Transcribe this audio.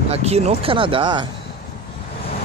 Aqui no Canadá.